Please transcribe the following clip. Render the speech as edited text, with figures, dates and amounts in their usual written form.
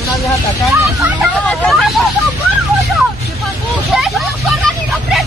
Una vieja tacaña. ¿Qué pasó? Ustedes solo corran y no preguntan.